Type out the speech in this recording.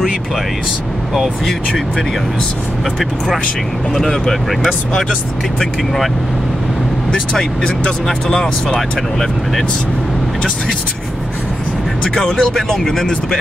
Replays of YouTube videos of people crashing on the Nürburgring. I just keep thinking, right, this tape doesn't have to last for like 10 or 11 minutes. It just needs to go a little bit longer, and then there's the bit.